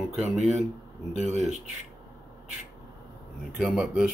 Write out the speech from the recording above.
We'll come in and do this, and come up this